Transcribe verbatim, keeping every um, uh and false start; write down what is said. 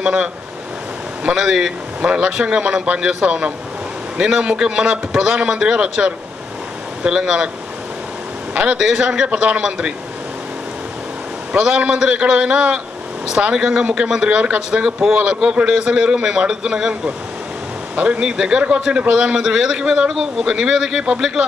మన మనది మన లక్ష్యంగా మనం పనిచేస్తూ ఉన్నాం. నిన్న ముఖ్య మన ప్రధానమంత్రి గారు వచ్చారు తెలంగాణకు. ఆయన దేశానికే ప్రధానమంత్రి. ప్రధానమంత్రి ఎక్కడ పోయినా స్థానికంగా ముఖ్యమంత్రి గారు ఖచ్చితంగా పోవాలి. కోఆపరేట్ చేస్తలేరు, మేము అడుగుతున్నాం కనుకో. అరే నీ దగ్గరకు వచ్చింది ప్రధానమంత్రి, వేదిక మీద అడుగు, ఒక నివేదిక పబ్లిక్లో.